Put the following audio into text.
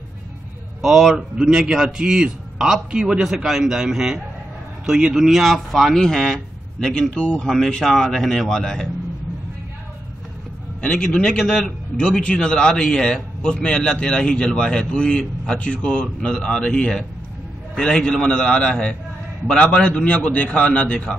और दुनिया की हर चीज़ आपकी वजह से कायम दायम है। तो ये दुनिया फ़ानी है, लेकिन तू हमेशा रहने वाला है। यानी कि दुनिया के अंदर जो भी चीज़ नज़र आ रही है उसमें अल्लाह तेरा ही जलवा है, तू ही हर चीज़ को नज़र आ रही है, तेरा ही जलवा नज़र आ रहा है। बराबर है दुनिया को देखा ना देखा।